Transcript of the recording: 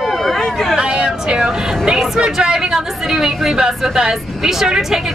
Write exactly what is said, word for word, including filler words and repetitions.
I am too. Thanks for driving on the City Weekly bus with us. Be sure to take a